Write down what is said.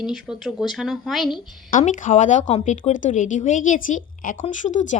জিনিসপত্র গোছানো হয়নি। আমি খাওয়া দাওয়া কমপ্লিট করে তো রেডি হয়ে গিয়েছি, এখন শুধু।